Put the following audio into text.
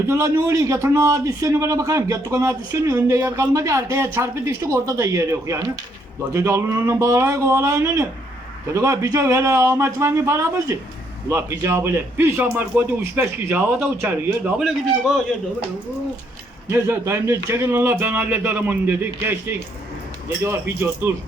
Dedi la ne oluyor? Getir adisyonu bana bakayım. Gettik onun adisyonu, önde yer kalmadı. Arkaya çarpı düştük, orada da yer yok yani. La dedi alın onun bağırayı kovalayın onu. Dedi la bize ver amaçmanı paramızı. Ula bize böyle bir şamar koydu, 3-5 kişi havada uçar. Yerde böyle gidiyor. Ha yerde böyle. Neyse dayım dedi çekilin la ben hallederim onu dedi. Geçtik. Dedi o bize dur.